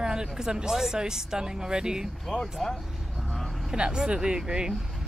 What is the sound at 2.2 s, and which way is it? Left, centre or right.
Speech, centre.